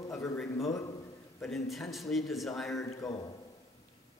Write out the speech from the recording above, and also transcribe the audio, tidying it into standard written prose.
Of a remote but intensely desired goal.